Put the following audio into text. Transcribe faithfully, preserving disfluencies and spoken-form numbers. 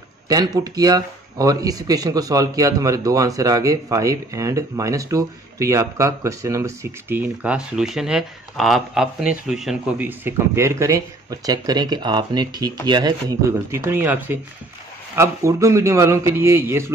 Ten put किया और इस इक्वेशन को सॉल्व किया तो हमारे दो आंसर आ गए, five and minus two. तो ये आपका question number sixteen का सोल्यूशन है। आप अपने सोल्यूशन को भी इससे कंपेयर करें और चेक करें कि आपने ठीक किया है, कहीं कोई गलती तो नहीं है आपसे। अब उर्दू मीडियम वालों के लिए ये।